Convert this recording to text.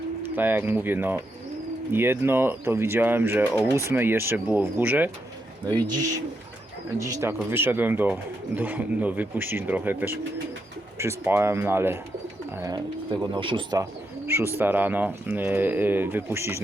Tak jak mówię, no jedno to widziałem, że o 8 jeszcze było w górze. No i dziś tak wyszedłem no wypuścić trochę też przyspałem, no ale tego no 6 rano wypuścić.